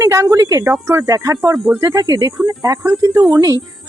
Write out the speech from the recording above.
গাঙ্গুলিকে doctor দেখার পর বলতে থাকে, দেখুন এখন কিন্তু উনি